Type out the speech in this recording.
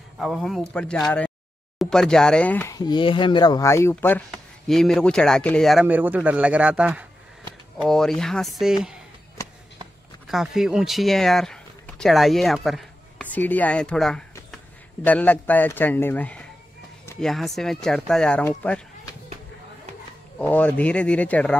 अब हम ऊपर जा रहे हैं, ऊपर जा रहे हैं। ये है मेरा भाई ऊपर, ये मेरे को चढ़ा के ले जा रहा है, मेरे को तो डर लग रहा था। और यहाँ से काफ़ी ऊंची है यार चढ़ाई है, यहाँ पर सीढ़ियाँ हैं, थोड़ा डर लगता है चढ़ने में। यहाँ से मैं चढ़ता जा रहा हूँ ऊपर और धीरे धीरे चढ़ रहा हूँ।